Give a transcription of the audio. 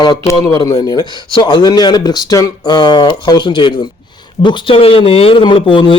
വളർത്തുക എന്ന് പറയുന്നത് തന്നെയാണ്. സോ അത് തന്നെയാണ് ബ്രിക്സ്റ്റൺ ഹൗസും ചെയ്യുന്നത്. ബുക്ക് സ്റ്റാൾ കഴിഞ്ഞാൽ നേരെ നമ്മൾ പോകുന്നത്